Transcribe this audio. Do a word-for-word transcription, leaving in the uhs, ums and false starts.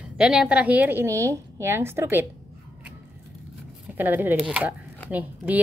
Dan yang terakhir ini yang Strupit. Karena tadi sudah dibuka. Nih, dia.